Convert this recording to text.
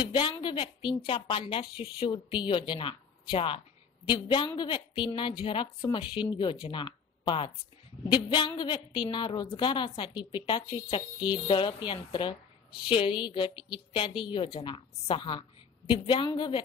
दिव्यांग व्यक्तींच्या पाल्यास शिष्यवृत्ती योजना. 4. दिव्यांग व्यक्तींना झेरॉक्स मशीन योजना. 5. दिव्यांग व्यक्तींना रोजगारासाठी पिठाची चक्की, दळप यंत्र, शेळी गट इत्यादी योजना. 6. दिव्यांग.